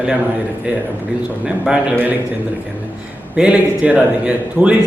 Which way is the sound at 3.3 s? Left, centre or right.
Centre.